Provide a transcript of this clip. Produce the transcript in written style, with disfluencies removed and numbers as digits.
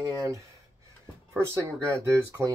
And first thing we're going to do is clean